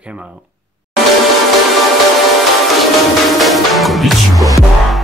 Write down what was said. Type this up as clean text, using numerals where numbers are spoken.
Him out. Konnichiwa.